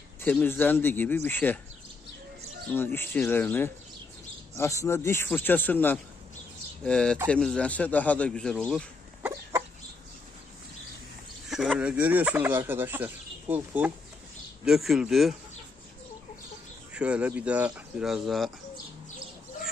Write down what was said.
Temizlendi gibi bir şey. Bunun işçilerini aslında diş fırçasından temizlense daha da güzel olur. Şöyle görüyorsunuz arkadaşlar. Pul pul döküldü. Şöyle bir daha biraz daha.